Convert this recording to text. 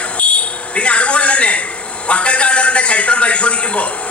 പിന്നെ അതുപോലെ തന്നെ വക്കം ഖാദറിന്റെ ചരിത്രം പരിശോധിക്കുമ്പോൾ